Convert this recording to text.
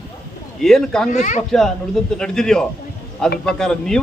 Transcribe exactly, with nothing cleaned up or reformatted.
ಏನು ಕಾಂಗ್ರೆಸ್ ಪಕ್ಷ ನುಡಿದಂತೆ ನಡೆದಿದೆಯೋ ಅದ್ರ ಪ್ರಕಾರ ನೀವು.